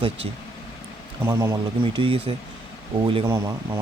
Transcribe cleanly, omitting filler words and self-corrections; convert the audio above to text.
যাচ্ছি। আমার মামার লগে মিট হয়ে গেছে। ও লেখা মামা।